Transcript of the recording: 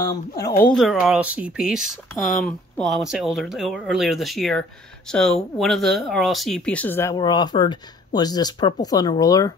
An older RLC piece, well, I wouldn't say older, earlier this year. So one of the RLC pieces that were offered was this purple Thunderroller.